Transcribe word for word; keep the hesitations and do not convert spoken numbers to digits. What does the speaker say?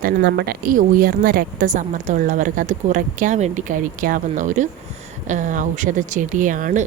തന്നെ നമ്മുടെ ഈ ഉയർന്ന രക്തസമ്മർദ്ദമുള്ളവർക്ക് അത് കുറയ്ക്കാൻ വേണ്ടി കഴിക്കാവുന്ന ഒരു ഔഷധ ചെടിയാണ്.